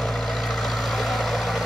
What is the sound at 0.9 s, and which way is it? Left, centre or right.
Vehicle, centre.